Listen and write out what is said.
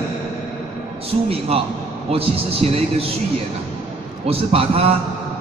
书名哈，我其实写了一个序言啊，我是把它。